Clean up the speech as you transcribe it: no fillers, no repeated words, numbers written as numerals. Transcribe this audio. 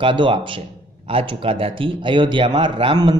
આપશે. આ ચુકાદાથી અયોધ્યામાં રામ